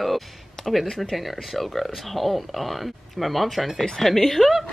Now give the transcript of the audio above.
Okay, this retainer is so gross. Hold on. My mom's trying to FaceTime me.